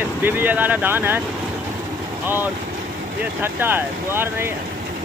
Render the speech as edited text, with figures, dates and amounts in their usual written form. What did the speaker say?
BB 11 धान है और ये छट्टा है, पुआर नहीं है।